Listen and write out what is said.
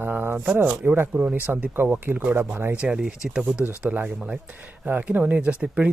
तर एउटा कुरो नि सन्दीपका वकिलको एउटा भनाइ चाहिँ अलि चित्तबुद्धो जस्तो लाग्यो मलाई, किनभने जस्तै पीडित।